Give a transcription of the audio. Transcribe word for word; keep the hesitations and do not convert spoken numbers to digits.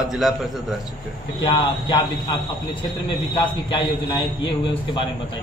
जिला परिषद रह चुके हैं। तो क्या क्या आप अपने क्षेत्र में विकास की क्या योजनाएं किए हुए हैं उसके बारे में बताइए।